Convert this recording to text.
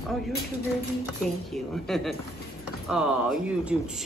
Oh, you too, baby. Thank you. Oh, you do.